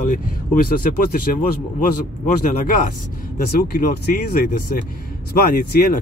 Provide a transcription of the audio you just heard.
Ali umjesto da se podstiče vožnja na gas, da se ukinu akcize i da se smanji cijena.